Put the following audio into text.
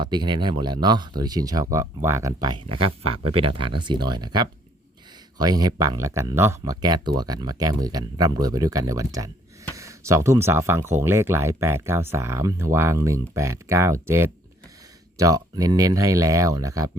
ตีคะแนนให้หมดแล้วเนาะตัวที่ชื่นชอบก็ว่ากันไปนะครับ ฝากไว้เป็นแนวทางทั้งสี่น้อยนะครับ ขอให้ปังแล้วกันเนาะมาแก้ตัวกันมาแก้มือกันร่ำรวยไปด้วยกันในวันจันทร์2 ทุ่มสาวฟังโขงเลขไหล893 วาง 1897 เจาะเน้นๆให้แล้วนะครับ